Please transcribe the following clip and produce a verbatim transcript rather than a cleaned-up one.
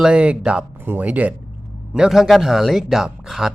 เลขดับหวยเด็ด แนวทางการหาเลขดับคัด